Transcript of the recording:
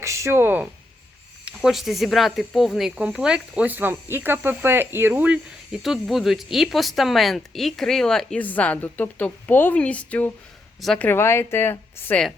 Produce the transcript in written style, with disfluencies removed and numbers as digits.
Якщо хочете зібрати повний комплект, ось вам і КПП, і руль, і тут будуть і постамент, і крила, і ззаду. Тобто повністю закриваєте все.